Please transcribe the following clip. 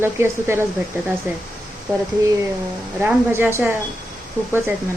Lucky असतो त्यालाच भेटतात असं आहे. परत ही रानभाज्या अशा खूपच आहेत म्हणा.